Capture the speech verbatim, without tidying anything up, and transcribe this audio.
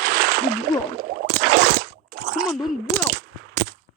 너 누구야? 잠깐만, 넌 뭐야?